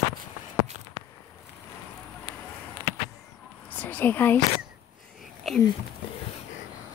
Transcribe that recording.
So yeah guys, and.